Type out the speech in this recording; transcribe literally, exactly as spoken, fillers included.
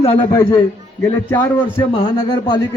झालं पाहिजे. गेले चार वर्ष महानगरपालिके.